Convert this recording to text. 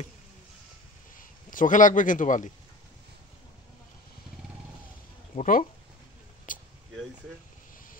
চোখে লাগবে কিন্তু বালি। ওঠো। কি হয়েছে?